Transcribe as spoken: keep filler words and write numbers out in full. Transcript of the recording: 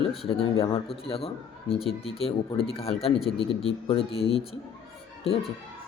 সেটাকে আমি ব্যবহার করছি। দেখো নিচের দিকে, উপরের দিকে হালকা, নিচের দিকে ডিপ করে দিয়ে দিয়েছি, ঠিক আছে।